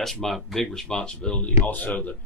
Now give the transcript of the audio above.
That's my big responsibility. Also, the